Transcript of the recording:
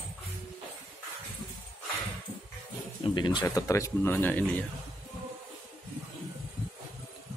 Yang bikin saya tertarik sebenarnya ini ya.